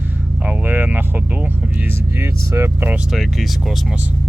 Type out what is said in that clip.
Але на ходу в їзді це просто якийсь космос.